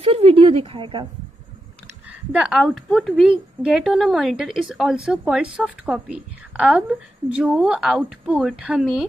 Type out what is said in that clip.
फिर वीडियो दिखाएगा। The output we get on a monitor is also called soft copy. अब जो output हमें